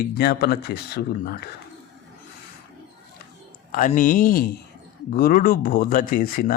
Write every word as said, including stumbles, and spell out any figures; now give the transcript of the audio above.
విజ్ఞాపన చేస్తూ ఉన్నాడు. అని గురుడు బోధ చేసిన.